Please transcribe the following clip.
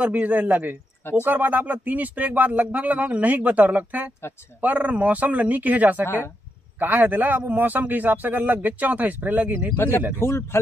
बीज लगे। अच्छा। ओकर बाद आप ला तीन स्प्रे के बाद लगभग लगभग नहीं बतर लगथे। अच्छा। पर मौसम ला नहीं कहे जा सके। हाँ। का है तेला, अब मौसम के हिसाब से अगर लग गए, चौथा स्प्रे लगी, नहीं तो मतलब नहीं लगे। फूल फल।